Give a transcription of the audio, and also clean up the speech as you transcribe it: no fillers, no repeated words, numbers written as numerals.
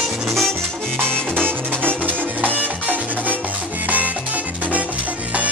(no speech)